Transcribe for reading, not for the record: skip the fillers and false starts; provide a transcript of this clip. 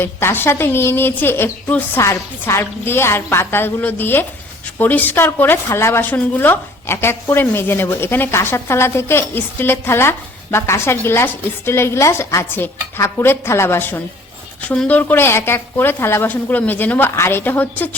তার সাথে নিয়ে নিয়েছি একটু সার্ফ দিয়ে আর পাতাগুলো দিয়ে পরিষ্কার করে থালা বাসনগুলো এক এক করে মেজে নেব। এখানে কাঁসার থালা থেকে স্টিলের থালা বা কাঁসার গ্লাস, স্টিলের গ্লাস আছে, ঠাকুরের থালা বাসন। সুন্দর করে এক এক করে থালা বাসনগুলো মেজে নেবো। আর এটা হচ্ছে